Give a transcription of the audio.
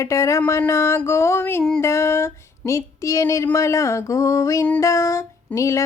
Ramana Govinda, Nithya Nirmala Govinda, Neela.